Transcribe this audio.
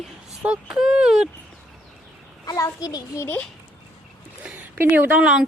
So good. อ่ะลองกินอีกทีดิ พี่นิวต้องลอง